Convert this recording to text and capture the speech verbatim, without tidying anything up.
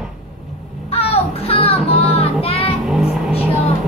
Oh, come on, that's junk.